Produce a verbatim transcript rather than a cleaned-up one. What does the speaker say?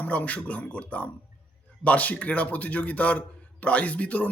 আমরা অংশগ্রহণ করতাম। বার্ষিক ক্রীড়া প্রতিযোগিতার প্রাইজ বিতরণ।